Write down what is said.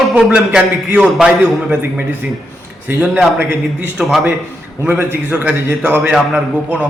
Problem can be cure by the homeopathic medicine. সেই জন্যে আপনাকে নির্দিষ্টভাবে হোমিওপ্যাথিক চিকিৎসকের কাছে যেতে হবে। আপনার গোপন।